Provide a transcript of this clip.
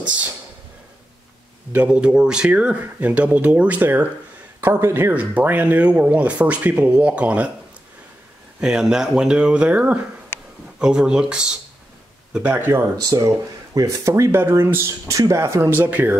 Double doors here and double doors there. Carpet here is brand new. We're one of the first people to walk on it. And that window there overlooks the backyard. So we have 3 bedrooms, 2 bathrooms up here.